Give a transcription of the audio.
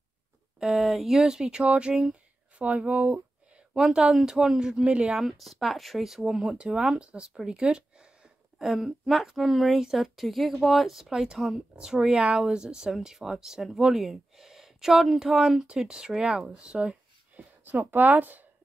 USB charging, 5 volt, 1200 milliamps battery, so 1.2 amps, that's pretty good. Max memory 32 gigabytes, playtime 3 hours at 75% volume. Charging time 2 to 3 hours, so it's not bad.